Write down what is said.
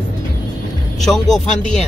全国饭店。